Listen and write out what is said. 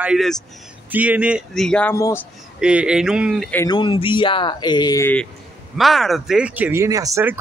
Aires tiene, digamos, en un día martes, que viene a ser